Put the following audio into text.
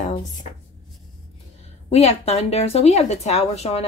We have thunder. So we have the tower showing